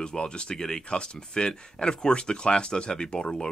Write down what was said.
As well, just to get a custom fit. And of course, the Clast does have a bolder logo.